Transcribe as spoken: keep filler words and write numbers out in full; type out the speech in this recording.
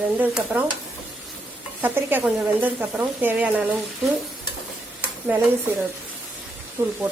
வெந்ததுக்கப்புறம் கத்திரிக்காய் கொஞ்சம் வெந்ததுக்கப்புறம் தேவையான அளவு உப்பு, மிளகு சீரக தூள் போட்டு.